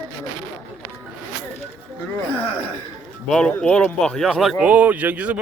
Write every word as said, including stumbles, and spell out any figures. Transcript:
Oğlum, oğlum bak yaklaş. Oo Cengiz'in.